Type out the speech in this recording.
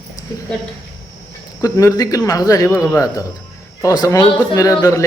तिखट. कोथमीर देखील महाग झाली बघा बाजारात, पावसामुळे कोथमीर दर.